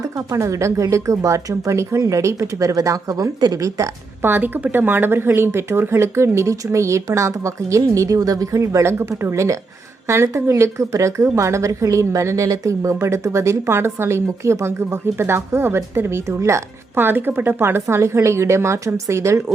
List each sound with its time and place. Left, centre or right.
0.3 s a woman's voice: right
4.2 s a woman's voice: right